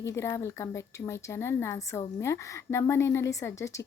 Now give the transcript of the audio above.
ಹೇಗಿದ್ದೀರಾ? Welcome back to my channel. ನಾನು ಸೌಮ್ಯ. ನಮ್ಮ ಮನೆಯಲ್ಲಿ ಸಜ್ಜ.